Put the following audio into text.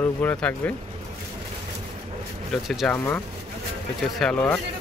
উপরে থাকবে। এটা হচ্ছে জামা, এটা হচ্ছে সালোয়ার।